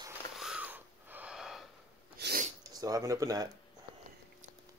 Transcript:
Still haven't opened that.